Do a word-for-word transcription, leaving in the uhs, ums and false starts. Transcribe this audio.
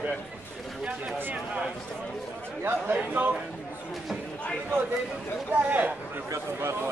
Yeah, there you go. There you go, David. Move that head.